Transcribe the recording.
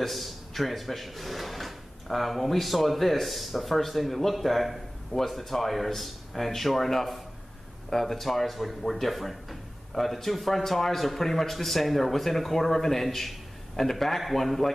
This transmission. When we saw this, the first thing we looked at was the tires, and sure enough, the tires were different. The two front tires are pretty much the same. They're within a quarter of an inch, and the back one, like